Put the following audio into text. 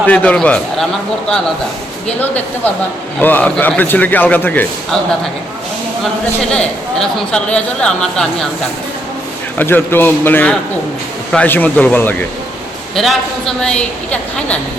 এই দরবার। আর আমার বর তো আলাদা, গেলেও দেখতে পারবা। ও, আপনার ছেলে কি আলগা থাকে? আলাদা থাকে। আমার দুটো ছেলে, এরা সংসার লইয়া চলে, আমারটা আমি আলাদা। আচ্ছা, তো মানে আর কম না। প্রায় সময় দরবার লাগে। এরা কোন সময় এটা খায় না।